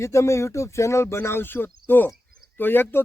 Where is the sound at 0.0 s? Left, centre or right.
Left.